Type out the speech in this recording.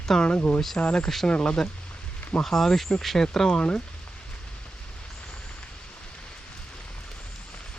ാണ് ഗോശാല കൃഷ്ണനുള്ളത്. മഹാവിഷ്ണു ക്ഷേത്രമാണ്.